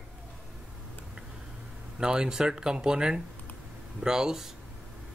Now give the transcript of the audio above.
Now insert component, browse.